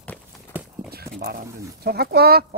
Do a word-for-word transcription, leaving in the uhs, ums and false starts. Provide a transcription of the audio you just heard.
참 말 안 듣네. 저 갖고 와.